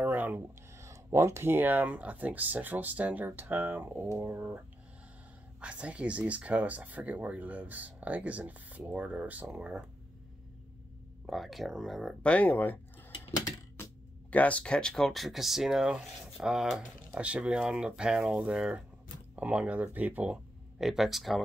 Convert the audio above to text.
Around 1 p.m., I think Central Standard Time, or I think he's East Coast. I forget where he lives. I think he's in Florida or somewhere. I can't remember. But anyway, guys, Catch Culture Casino. I should be on the panel there, among other people. Apex Comic.